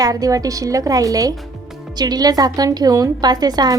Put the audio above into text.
अर्धी वाटी शिल्लक राहिले. खिचडीला झाकण ठेवून 5 ते 6.